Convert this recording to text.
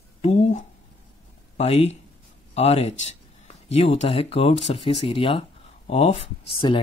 2 पाई RH, ये होता है curved surface area of cylinder.